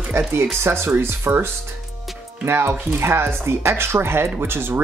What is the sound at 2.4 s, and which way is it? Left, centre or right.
Speech, right.